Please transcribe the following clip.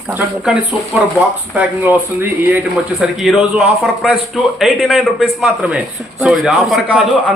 చక్కని super box packing లో వస్తుంది. ఈ ఐటమ్ వచ్చేసరికి ఈ రోజు ఆఫర్ ప్రైస్ ₹289 మాత్రమే. సో ఇది ఆఫర్ కాదు.